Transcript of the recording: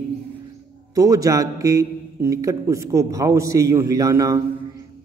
तो जाके निकट उसको भाव से यूं हिलाना।